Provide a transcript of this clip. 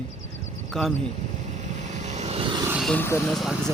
काम हे बंद करण्यास आदेश.